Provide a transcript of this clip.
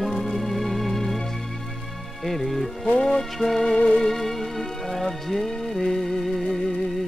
Any portrait of Jenny.